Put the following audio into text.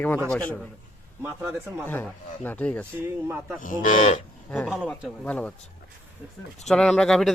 মতো বয়স হবে। মাথাটা দেখছেন, মাথা। হ্যাঁ, না ঠিক আছে। শিং মাথা খুব ভালো বাচ্চা ভাই। ভালো বাচ্চা। চলেন আমরা গাভীটা।